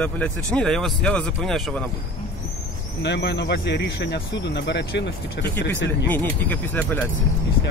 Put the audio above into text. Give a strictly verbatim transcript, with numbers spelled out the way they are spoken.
Апеляція чи ні, я вас, я вас запевняю, що вона буде. Ну, я маю на увазі, рішення суду набере чинності через тридцять Тільки після днів. Ні, ні, тільки після апеляції. Після.